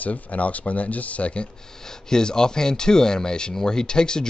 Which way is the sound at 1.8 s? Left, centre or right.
Centre.